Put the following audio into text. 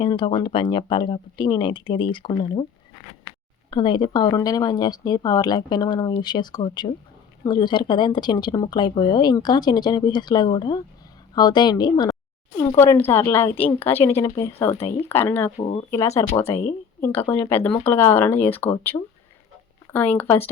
ఎంతో కొంత పని చెప్పాలి కాబట్టి నేనైతే ఇదే తీసుకున్నాను. అదైతే పవర్ ఉంటేనే పనిచేస్తుంది, పవర్ లేకపోయినా మనం యూస్ చేసుకోవచ్చు. ఇంకా చూసారు కదా ఎంత చిన్న చిన్న ముక్కలు అయిపోయాయో. ఇంకా చిన్న చిన్న పీసెస్లా కూడా అవుతాయండి. మనం ఇంకో 2 సార్లు లాగితే ఇంకా చిన్న చిన్న పీసెస్ అవుతాయి. కానీ నాకు ఇలా సరిపోతాయి. ఇంకా కొంచెం పెద్ద ముక్కలు కావాలన్నా చేసుకోవచ్చు. ఇంకా ఫస్ట్.